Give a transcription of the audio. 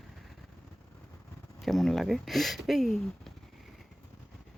কেমন লাগে এই।